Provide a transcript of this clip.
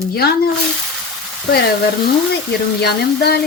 Рум'янили, перевернули і рум'яним далі.